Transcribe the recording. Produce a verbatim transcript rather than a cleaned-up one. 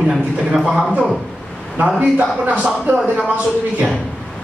Yang kita kena faham tu. Nabi tak pernah sabda dengan maksud demikian.